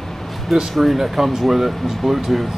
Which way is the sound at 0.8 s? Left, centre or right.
Centre.